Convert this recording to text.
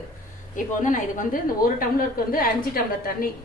இப்போ வந்து நான் இதுக்கு வந்து இந்த ஒரு டம்ளருக்கு வந்து 5 டம்ளர் தண்ணி.